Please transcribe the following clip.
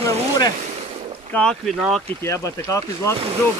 Vure. Kakvi nakit jebote, kakvi zlatni zubi.